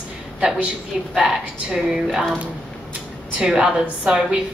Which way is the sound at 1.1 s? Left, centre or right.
Centre.